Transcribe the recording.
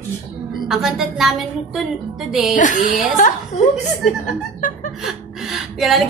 Ang content namin today is, oops! Ilalagay.